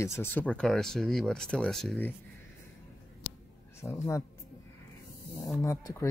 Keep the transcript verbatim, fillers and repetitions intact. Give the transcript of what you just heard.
It's a supercar S U V, but still S U V. So it's not, not too crazy.